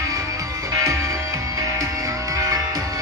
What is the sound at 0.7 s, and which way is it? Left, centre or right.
Music, right.